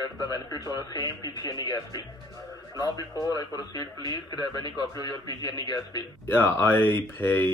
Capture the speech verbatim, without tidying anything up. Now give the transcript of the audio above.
Get the benefits on the same P G and E gas bill. Now before I proceed, please grab any copy of your P G and E gas bill. Yeah, I pay.